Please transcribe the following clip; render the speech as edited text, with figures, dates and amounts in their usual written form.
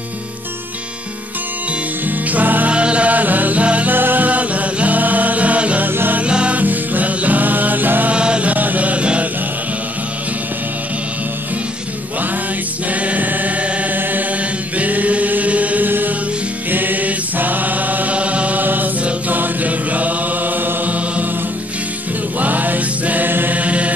Tra la la la la la la la la la la la la la la la la. Wise man built his house upon the rock. The wise man.